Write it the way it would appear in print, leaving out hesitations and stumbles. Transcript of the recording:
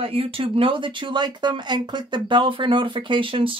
Let YouTube know that you like them and click the bell for notifications.